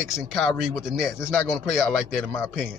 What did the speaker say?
And Kyrie with the Nets. It's not going to play out like that, in my opinion.